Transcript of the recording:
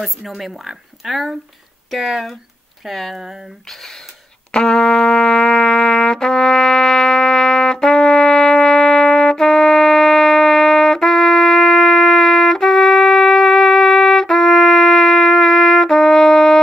Nos mémoires. 1, 2, 3.